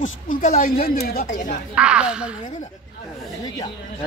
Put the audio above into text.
उल्का लगाइन्छ नि त यो त। मैले भनेको नि। ये क्या?